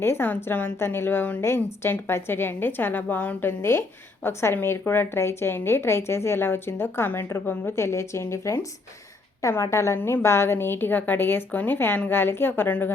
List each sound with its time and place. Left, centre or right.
0.0 s a woman's voice: left